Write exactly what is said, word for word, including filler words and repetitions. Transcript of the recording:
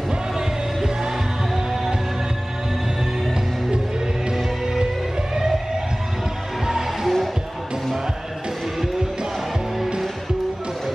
Go down, but my mind's made up. I don't wanna let go, but I.